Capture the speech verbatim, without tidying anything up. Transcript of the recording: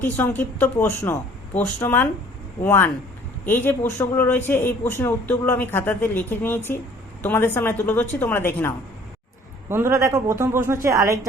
সংক্ষিপ্ত প্রশ্ন, প্রশ্নমান ওয়ান। এই যে প্রশ্নগুলো রয়েছে, এই প্রশ্নের উত্তরগুলো আমি খাতাতে লিখে নিয়েছি, তোমাদের সামনে তুলে ধরছি, তোমরা দেখে নাও। বন্ধুরা দেখো, প্রথম প্রশ্ন হচ্ছে আলেকজান্ডার।